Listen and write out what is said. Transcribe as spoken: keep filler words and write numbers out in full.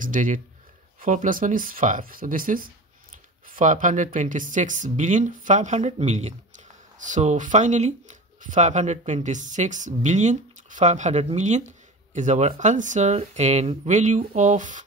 Digit. four plus one is five. So this is five hundred twenty-six billion five hundred million. So finally five hundred twenty-six billion five hundred million is our answer and value of.